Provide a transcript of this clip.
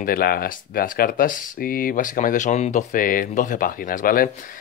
las cartas y básicamente son 12 páginas, ¿vale?